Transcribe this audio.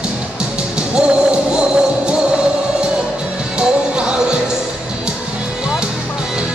Wow, wow, wow, oh Alex.